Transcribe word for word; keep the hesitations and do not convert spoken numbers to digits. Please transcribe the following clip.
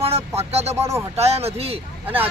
પણ પાક્કા દબાણો હટાયા નથી અને.